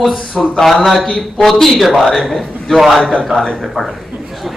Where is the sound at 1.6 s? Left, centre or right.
Centre.